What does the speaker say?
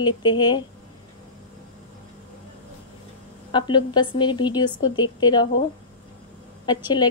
लेते हैं। आप लोग बस मेरे वीडियोस को देखते रहो, अच्छे लगे।